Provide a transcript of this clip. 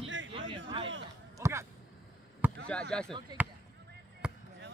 Good shot, Jackson.